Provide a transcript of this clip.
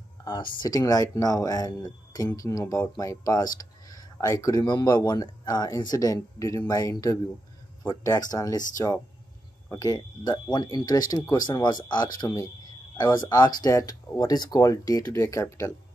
Sitting right now and thinking about my past, I could remember one incident during my interview for tax analyst job. Okay, the one interesting question was asked to me. I was asked that what is called day-to-day capital.